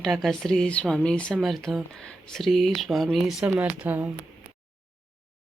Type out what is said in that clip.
टाका Shri Swami Samarth, Shri Swami Samarth.